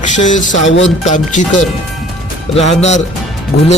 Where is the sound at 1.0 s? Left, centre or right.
Left.